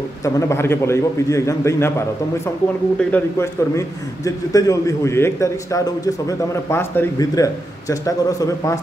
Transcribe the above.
ତାମାନେ ବାହାରକେ ପଲେଇବ, PG exam ଦେଇ ନା ପାର। ତ ମୁଇଁ ସମସ୍ତଙ୍କୁ ମାନଙ୍କୁ ଗୁଟେ ଇଟା ରିକ୍ୱେଷ୍ଟ କରମି ଯେ ଯେତେ ଜଲ୍ଦି ହଉଛେ, 1 ତାରିଖ ଷ୍ଟାର୍ଟ ହଉଛେ, ସଭେ ତାମାନେ 5 ତାରିଖ ଭିତରେ ଚେଷ୍ଟା କର, ସଭେ 5।